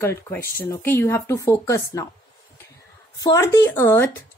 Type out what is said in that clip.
Question. Okay, you have to focus now. For the earth,